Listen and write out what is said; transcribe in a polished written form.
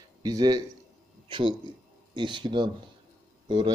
Bize çok eskiden.